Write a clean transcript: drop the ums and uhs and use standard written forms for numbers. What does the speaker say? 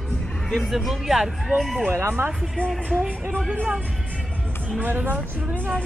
Podemos avaliar quão boa era a massa e quão bom era o grelhado. E não era nada de extraordinário.